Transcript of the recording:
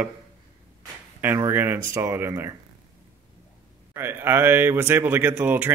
And we're going to install it in there. All right, I was able to get the little